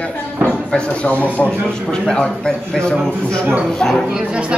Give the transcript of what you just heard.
Peça só uma pausa, depois peça um churrozinho.